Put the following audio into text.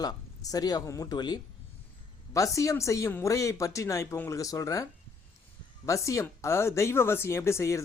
சரியாகும் மூட்டு வலி. வசியம் செய்யும் முறையை பற்றி நான் இப்போ உங்களுக்கு சொல்கிறேன். வசியம், அதாவது தெய்வ வசியம் எப்படி செய்யறது.